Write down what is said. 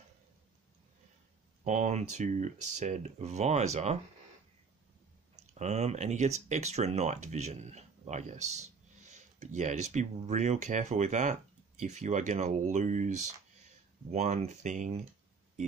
Onto said visor. And he gets extra night vision, I guess. But yeah, just be real careful with that. If you are going to lose one thing,